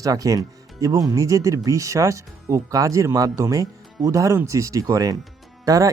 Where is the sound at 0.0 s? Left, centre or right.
Right.